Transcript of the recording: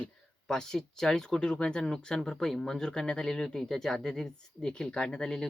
540 कोटी रुपयांचा नुकसान भरपाई मंजूर करण्यात आलेली होती. त्याचे अध्यादेश देखील काढण्यात आलेले.